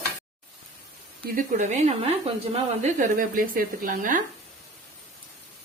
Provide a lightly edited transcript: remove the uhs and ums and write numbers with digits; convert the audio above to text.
இது கூடவே நம்ம கொஞ்சமா வந்து கருவேப்பிலையை சேர்த்துக்கலாங்க.